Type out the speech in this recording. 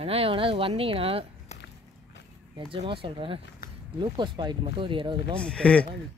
ஆனால் எவனாவது வந்தீங்கன்னா நிஜமாக சொல்கிறேன், குளுக்கோஸ் பாக்கெட் மட்டும் ஒரு 20 ரூபா 30 ரூபா தான்.